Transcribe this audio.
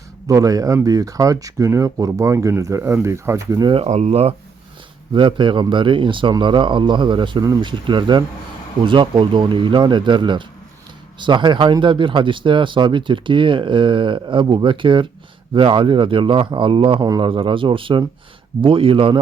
Dolayı en büyük hac günü kurban günüdür. En büyük hac günü Allah ve peygamberi insanlara Allah'ı ve Resulünü müşriklerden uzak olduğunu ilan ederler. Sahihayn'da bir hadiste sabittir ki Ebu Bekir ve Ali radıyallahu anh, Allah onlardan razı olsun, bu ilanı